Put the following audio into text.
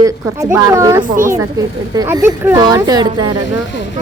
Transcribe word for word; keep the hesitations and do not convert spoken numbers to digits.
കുറച്ച് ബാർബിയുടെ പോസൊക്കെ ഇട്ടിട്ട് ഫോട്ടോ എടുത്തായിരുന്നു.